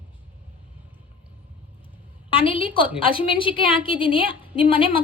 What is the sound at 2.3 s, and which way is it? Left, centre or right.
A woman's voice, centre.